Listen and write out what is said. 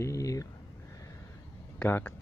И как.